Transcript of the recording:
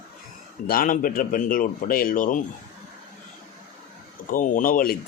தானம் பெற்ற பெண்கள் உட்பட எல்லோருக்கும் உணவளித்து.